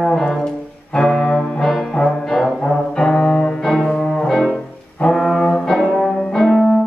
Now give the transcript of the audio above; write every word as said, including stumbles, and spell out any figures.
(no speech)